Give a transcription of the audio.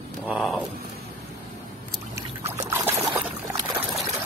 Wow.